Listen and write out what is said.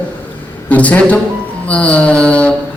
തീർച്ചയായിട്ടും.